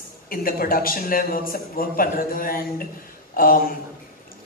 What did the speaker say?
இந்த ப்ரொடக்ஷனில் ஒர்க் பண்ணுறது அண்ட்.